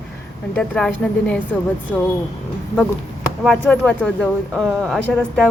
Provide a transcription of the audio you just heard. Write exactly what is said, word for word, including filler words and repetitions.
आणि त्यात राजनंदिनी आहे सोबत, सो बघू, वाचवत वाचवत जाऊ. अ, अशा रस्त्या.